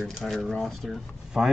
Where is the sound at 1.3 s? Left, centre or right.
Centre.